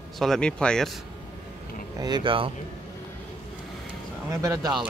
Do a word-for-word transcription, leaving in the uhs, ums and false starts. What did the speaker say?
So let me play it. There you go. So I'm gonna bet a dollar.